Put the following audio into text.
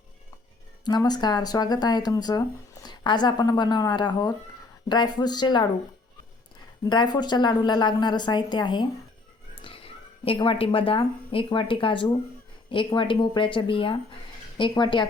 नमस्कार, स्वागत आहे तुमचं. आज आपण बनवणार आहोत ड्रायफ्रूट्सचे लाडू. ड्रायफ्रूट्सच्या लाडूला लागणारं साहित्य आहे: एक वाटी बदाम, एक वाटी काजू, एक वाटी भोपळ्याच्या बिया, एक वाटी.